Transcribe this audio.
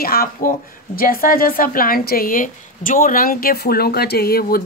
आपको जैसा जैसा प्लांट चाहिए, जो रंग के फूलों का चाहिए वो।